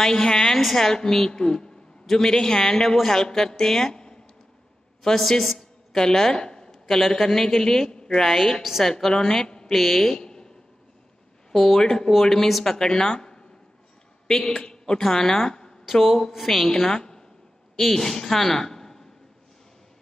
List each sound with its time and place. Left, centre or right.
0.4 s a woman's voice: centre
0.9 s a woman's voice: centre
3.9 s a sound: centre
5.0 s a woman's voice: centre
7.9 s a sound: centre
8.2 s a woman's voice: centre
9.7 s a woman's voice: centre
11.5 s a woman's voice: centre
15.8 s a woman's voice: centre
17.7 s a woman's voice: centre
18.0 s a woman's voice: centre